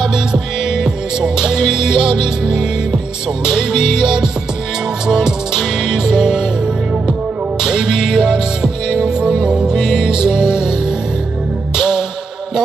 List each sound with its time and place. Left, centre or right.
0.0 s music: centre
7.6 s music: centre